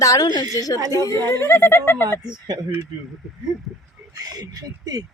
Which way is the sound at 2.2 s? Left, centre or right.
Right.